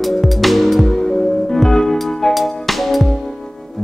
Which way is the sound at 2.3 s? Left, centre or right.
Centre.